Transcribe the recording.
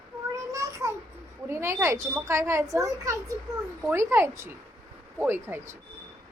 पोळी नाही खायची. पुरी नाही खायची, मग काय खायचं? पोळी खायची, पोळी. पोळी खायची, पोळी खायची.